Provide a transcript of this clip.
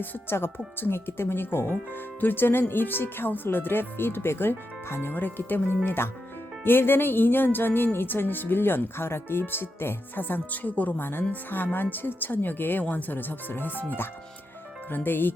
숫자가 폭증했기 때문이고, 둘째는 입시 카운슬러들의 피드백을 반영을 했기 때문입니다. 예일대는 2년 전인 2021년 가을학기 입시 때 사상 최고로 많은 4만 7천여 개의 원서를 접수를 했습니다. 그런데 이